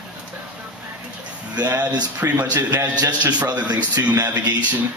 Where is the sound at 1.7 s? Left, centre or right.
Right.